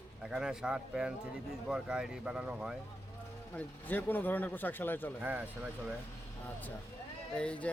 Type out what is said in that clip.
এখানে shirt, pant, three piece, বরকা এটি বানানো হয়। মানে যে কোনো ধরনের পোশাক সেলাই চলে? হ্যাঁ, সেলাই চলে। আচ্ছা, এই যে।